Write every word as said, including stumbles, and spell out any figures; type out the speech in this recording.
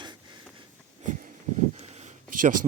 Вчасно.